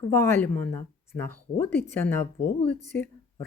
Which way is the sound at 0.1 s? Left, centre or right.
Centre.